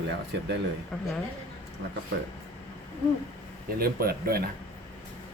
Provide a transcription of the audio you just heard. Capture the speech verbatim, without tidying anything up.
แล้วเสียบได้เลย อ่าฮะ แล้วก็เปิด อย่าลืมเปิดด้วยนะ